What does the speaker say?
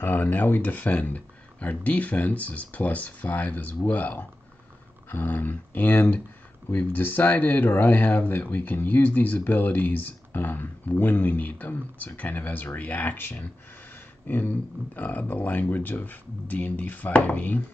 Now we defend. Our defense is +5 as well. And we've decided, or I have, that we can use these abilities when we need them. So kind of as a reaction in the language of D&D 5e.